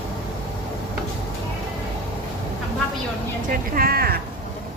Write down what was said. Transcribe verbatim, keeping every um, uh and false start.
ทำภาพยนตร์เนี่ย เชิญค่ะ